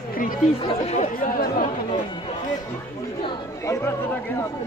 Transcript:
Pritistak.